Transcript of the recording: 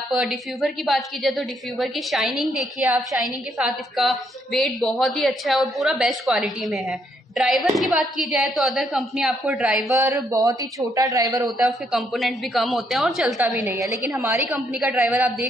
आप डिफ्यूज़र की बात की जाए तो डिफ्यूज़र की शाइनिंग देखिए आप, शाइनिंग के साथ इसका वेट बहुत ही अच्छा है और पूरा बेस्ट क्वालिटी में है। ड्राइवर की बात की जाए तो अदर कंपनी आपको ड्राइवर बहुत ही छोटा ड्राइवर होता है, उसके कंपोनेंट भी कम होते हैं और चलता भी नहीं है, लेकिन हमारी कंपनी का ड्राइवर आप देख